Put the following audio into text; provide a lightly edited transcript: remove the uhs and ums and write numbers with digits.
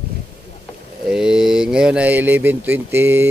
Eh, ngayon ay 11:20.